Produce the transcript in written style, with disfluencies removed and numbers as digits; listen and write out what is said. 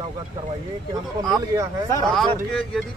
अवगत करवाइए कि हमको मिल गया है। सर, आपके यदि।